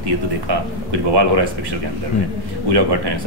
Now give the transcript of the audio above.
है तो देखा कुछ बवाल हो रहा है इस पिक्चर के अंदर में, पूजा भट्ट हैं।